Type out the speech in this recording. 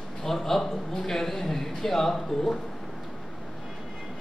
और अब वो कह रहे हैं कि आपको।